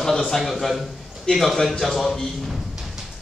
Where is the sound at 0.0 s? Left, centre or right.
Centre.